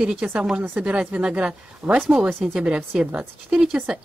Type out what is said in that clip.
Часа можно собирать виноград, 8 сентября все 24 часа.